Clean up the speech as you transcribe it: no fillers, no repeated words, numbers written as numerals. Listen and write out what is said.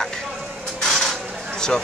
So.